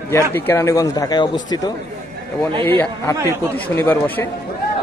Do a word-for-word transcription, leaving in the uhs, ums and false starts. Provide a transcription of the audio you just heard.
যে হাটটি কেরানীগঞ্জ ঢাকায় অবস্থিত এবং এই হাটটি প্রতি শনিবার বসে।